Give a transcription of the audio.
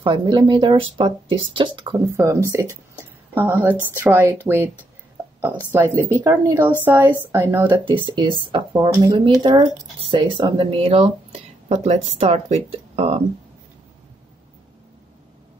5 millimeters, but this just confirms it. Let's try it with a slightly bigger needle size. I know that this is a 4 millimeter, it says on the needle, but let's start with